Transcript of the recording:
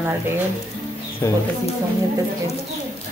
De él, porque si son gentes que